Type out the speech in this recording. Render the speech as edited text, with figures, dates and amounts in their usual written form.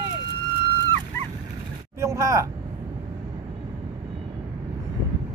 不用怕。